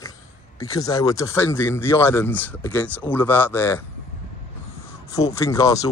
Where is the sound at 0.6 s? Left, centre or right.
Centre.